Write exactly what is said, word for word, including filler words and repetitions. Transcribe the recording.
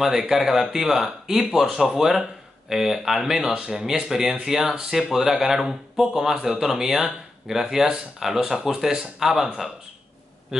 De carga adaptiva y por software, eh, al menos en mi experiencia, se podrá ganar un poco más de autonomía gracias a los ajustes avanzados.